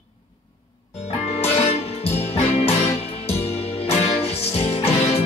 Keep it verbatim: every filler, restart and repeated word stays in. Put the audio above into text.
(no speech)